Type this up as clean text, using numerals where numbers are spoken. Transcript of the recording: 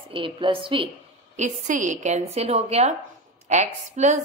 A plus b, इससे ये cancel हो गया, x plus.